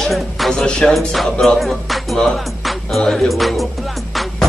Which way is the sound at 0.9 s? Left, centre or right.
Centre.